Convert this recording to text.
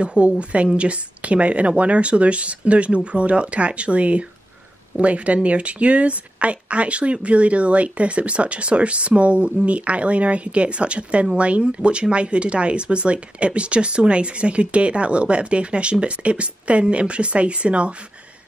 The whole thing just came out in a oneer, so there's no product actually left in there to use. I actually really, really liked this. It was such a sort of small, neat eyeliner. I could get such a thin line, which in my hooded eyes was like, it was just so nice because I could get that little bit of definition, but it was thin and precise enough.